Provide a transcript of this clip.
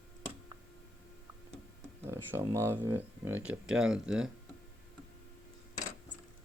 Evet, şu an mavi mürekkep geldi.